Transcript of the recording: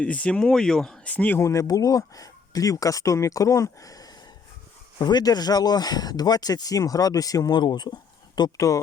Зимою снігу не було, плівка 100 мікрон видержало 27 градусів морозу. Тобто